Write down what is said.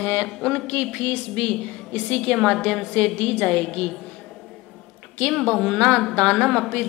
हैं, उनकी फीस भी इसी के माध्यम से दी जाएगी। किम बहुना दानम अपि।